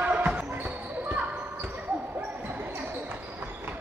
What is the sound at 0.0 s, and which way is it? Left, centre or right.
Basketball bounce, right.